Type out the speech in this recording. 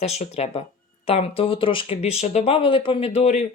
Те, що треба. Там того трошки більше додали помідорів.